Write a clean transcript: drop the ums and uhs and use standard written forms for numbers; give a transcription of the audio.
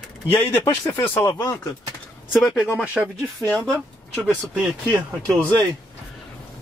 E aí depois que você fez essa alavanca, você vai pegar uma chave de fenda. Deixa eu ver se eu tenho aqui, aqui eu usei.